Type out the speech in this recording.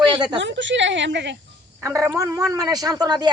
হয়ে যাইতাছে। মন খুশি রাখে আমরা রে। আমরা মন মন মানে সান্ত্বনা দিয়ে।